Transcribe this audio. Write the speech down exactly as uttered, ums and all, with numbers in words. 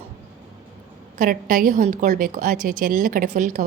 ಕರೆಕ್ಟಾಗಿ ಹೊಂದ್ಕೊಳ್ಬೇಕು. ಆಚೆ ಈಚೆ ಎಲ್ಲ ಕಡೆ ಫುಲ್ ಕವರ್.